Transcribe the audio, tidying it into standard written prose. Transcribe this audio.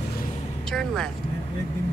Turn left.